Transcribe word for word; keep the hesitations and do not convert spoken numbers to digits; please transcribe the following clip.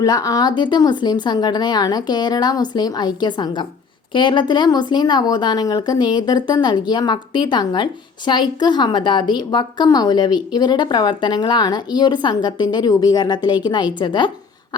ഉള്ള ആദ്യത്തെ മുസ്ലിം സംഘടനയാണ് കേരള മുസ്ലിം ഐക്യസംഘം. കേരളത്തിലെ മുസ്ലിം നവോത്ഥാനങ്ങൾക്ക് നേതൃത്വം നൽകിയ മക്തി തങ്ങൾ, ശൈഖ് ഹമദാനി, വക്കം മൗലവി ഇവരുടെ പ്രവർത്തനങ്ങളാണ് ഈ ഒരു സംഘത്തിന്റെ രൂപീകരണത്തിലേക്ക് നയിച്ചത്.